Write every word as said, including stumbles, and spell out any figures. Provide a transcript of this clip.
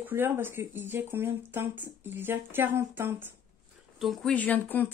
Couleurs parce qu'il y a combien de teintes? Il y a quarante teintes. Donc oui, je viens de compter.